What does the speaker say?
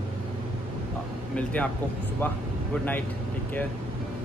मिलते हैं आपको सुबह। Good night, take care.